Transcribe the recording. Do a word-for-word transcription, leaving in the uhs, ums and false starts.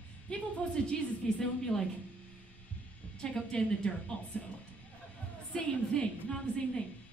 People posted Jesus piece, they won't be like, check out Dead in the Dirt also. Same thing, not the same thing.